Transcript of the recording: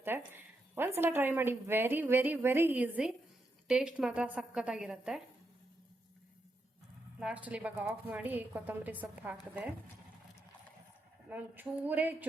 ಒಂದ್ಸಲ ಟ್ರೈ ಮಾಡಿ, very very very easy, taste ಮಾತ್ರ ಸಖತ್ತಾಗಿರುತ್ತೆ. ಲಾಸ್ಟಲ್ಲಿ ಇವಾಗ ಆಫ್ ಮಾಡಿ ಕೊತ್ತಂಬರಿ ಸೊಪ್ಪು ಹಾಕಿದೆ. ನಾನು ಚೂರೇ.